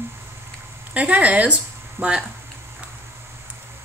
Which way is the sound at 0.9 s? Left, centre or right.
Right.